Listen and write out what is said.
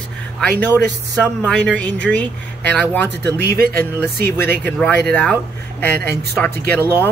I noticed some minor injury and I wanted to leave it and let's see if they can ride it out and start to get along.